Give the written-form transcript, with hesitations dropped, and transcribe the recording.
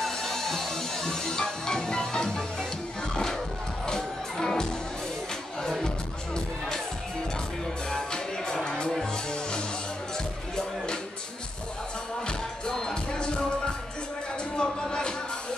I got my Gucci in my seated. I'm real diabetic and I'm moving.